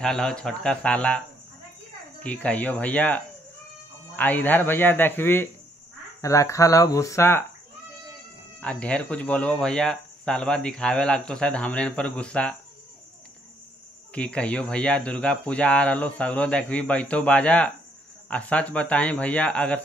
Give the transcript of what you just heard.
बैठल हो छोटका साला, की कहियो भैया। आ इधर भैया देखबी रखल हो भूसा। आ ढेर कुछ बोलबो भैया, सालवा दिखावे लागतो शायद हमरे पर गुस्सा। की कहियो भैया, दुर्गा पूजा आ रहलो, सगरो देखबी बजतो बाजा। आ सच बताई भैया, अगर।